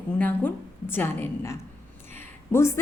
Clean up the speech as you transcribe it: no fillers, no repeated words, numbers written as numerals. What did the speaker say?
গুণাগুণ জানেন না। বুঝতে।